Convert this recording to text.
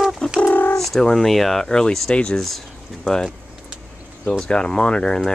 Still in the early stages, but Bill's got a monitor in there.